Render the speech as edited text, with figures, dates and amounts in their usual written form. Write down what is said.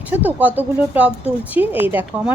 তো কতগুলো টব তুলছি, এই দেখো আমার।